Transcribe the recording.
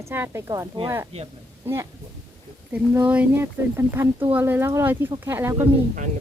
ชาติไปก่อนเพราะว่า เพียบเลย เนี่ย เต็มเลยเนี่ยเป็นพันๆตัวเลยแล้วรอยที่เขาแคะแล้วก็มี พัน